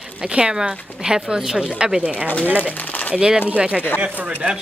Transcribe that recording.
My camera, my headphones, chargers, everything, and I love it. And they let me keep my charger.